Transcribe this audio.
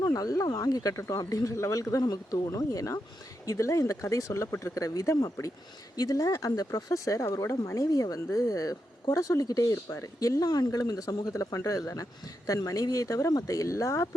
நல்லா வாங்கி கட்டட்டும் அப்படின்ற லெவலுக்கு தான் நமக்கு தோணும். ஏன்னா இதில் இந்த கதை சொல்லப்பட்டிருக்கிற விதம் அப்படி. இதில் அந்த ப்ரொஃபஸர் அவரோட மனைவியை வந்து குறை சொல்லிக்கிட்டே இருப்பார். எல்லா ஆண்களும் இந்த சமூகத்தில் பண்ணுறது தானே. தன் மனைவியை தவிர மற்ற எல்லா